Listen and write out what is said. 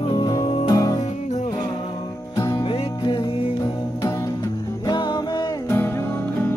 इन हवाओं में कहीं या मैं।